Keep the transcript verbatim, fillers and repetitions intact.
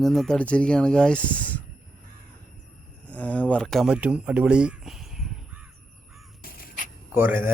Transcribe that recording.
ഇന്നത്തെ അടിച്ചിരിക്കുകയാണ് ഗായ്സ്. വറക്കാൻ പറ്റും, അടിപൊളി. കുറേ.